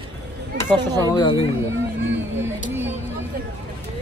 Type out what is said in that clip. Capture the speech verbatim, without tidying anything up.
Saçla sana.